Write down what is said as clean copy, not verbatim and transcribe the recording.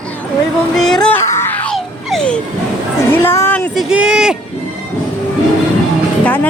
Uy, bumbiro. Ay! Sige lang, sige. Kanan.